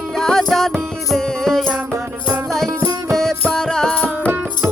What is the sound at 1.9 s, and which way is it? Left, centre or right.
Music, right.